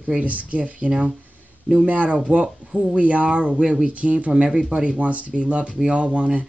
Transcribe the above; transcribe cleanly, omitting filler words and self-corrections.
Greatest gift, you know. No matter who we are or where we came from, everybody wants to be loved. We all want to.